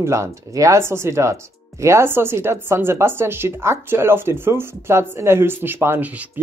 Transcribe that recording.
Land, Real Sociedad. Real Sociedad San Sebastian steht aktuell auf dem 5. Platz in der höchsten spanischen